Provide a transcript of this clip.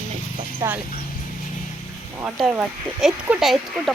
పట్టాలి వాటర్ పట్టి ఎత్తుకుంటా ఎత్తుకుంటా.